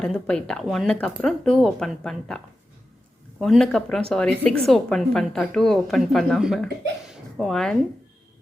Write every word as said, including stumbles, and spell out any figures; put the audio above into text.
மறந்து போயிட்டா. ஒன்றுக்கு அப்புறம் டூ ஓப்பன் பண்ணிட்டா. ஒன்றுக்கு அப்புறம், sorry, six open பண்ணிட்டா, டூ ஓப்பன் பண்ணாமல். ஒன்.